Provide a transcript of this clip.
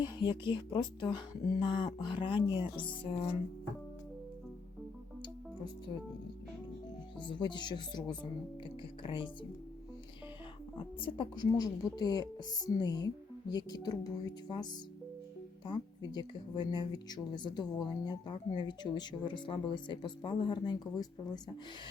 Яких просто на грані з просто зводячих з розуму, таких crazy. А це також можуть бути сни, які турбують вас, так, від яких ви не відчули задоволення, так, не відчули, що ви розслабилися і поспали гарненько, виспалися.